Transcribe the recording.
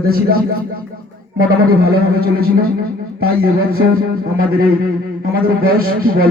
ছিলাম, মোটামুটি ভালোভাবে চলেছিল। তাই এবছর আমাদের বয়স একটু।